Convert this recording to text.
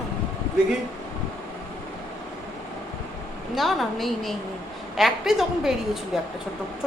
দেখি। না না, নেই নেই নেই, একটাই তখন বেরিয়েছিল, একটা ছোট।